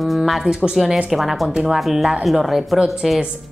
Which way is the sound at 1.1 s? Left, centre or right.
Centre.